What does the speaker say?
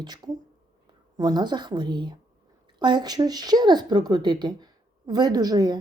Вона захворіє. А якщо ще раз прокрутити, видужує.